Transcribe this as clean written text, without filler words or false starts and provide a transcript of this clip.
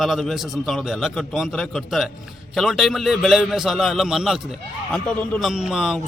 ಸಾಲದ ಬೇಸಸ್ ಅಂತ ತಗೊಳ್ಳೋದು ಎಲ್ಲ ಕಟ್ಟು ಅಂತಾರೆ, ಕಟ್ತಾರೆ. ಕೆಲವೊಂದು ಟೈಮಲ್ಲಿ ಬೆಳೆ ವಿಮೆ ಸಾಲ ಎಲ್ಲ ಮನ್ನಾ ಆಗ್ತದೆ. ಅಂಥದ್ದೊಂದು ನಮ್ಮ.